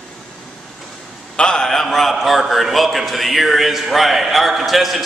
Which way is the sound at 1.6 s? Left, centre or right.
Centre.